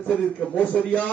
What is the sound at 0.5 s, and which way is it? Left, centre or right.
Speech, left.